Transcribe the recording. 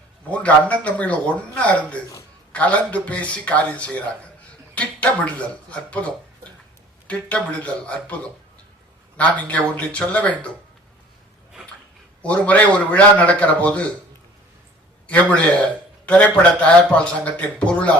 மூன்று அண்ணன் தம்பிகளை ஒன்னா இருந்து கலந்து பேசி காரியம் செய்யறாங்க. திட்டமிடுதல் அற்புதம், திட்டமிடுதல் அற்புதம். நான் இங்கே ஒன்றை சொல்ல வேண்டும். ஒரு முறை ஒரு விழா நடக்கிற போது எங்களுடைய திரைப்பட தயாரிப்பாளர் சங்கத்தின் பொருளாளர்.